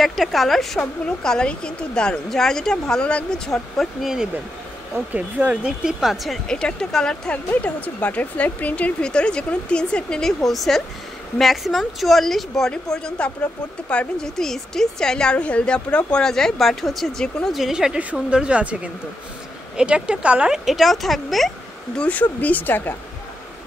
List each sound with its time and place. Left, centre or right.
0.0 s speech: centre
4.9 s speech: centre
10.4 s speech: centre
17.6 s a woman's voice: centre
21.9 s speech: centre